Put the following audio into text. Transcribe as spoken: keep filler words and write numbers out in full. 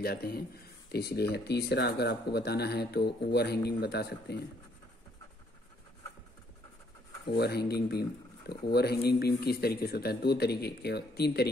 जाते हैं, तो इसलिए है। तीसरा अगर आपको बताना है तो ओवर हैंगिंग बता सकते हैं, over hanging beam. तो over hanging beam किस तरीके से होता है, दो तरीके के, तीन तरीके।